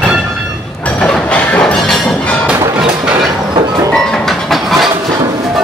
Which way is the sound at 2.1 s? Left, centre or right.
Centre.